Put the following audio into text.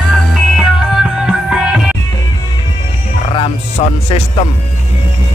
Ramson System.